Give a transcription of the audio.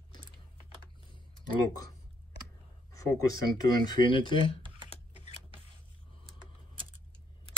Look, focus into infinity.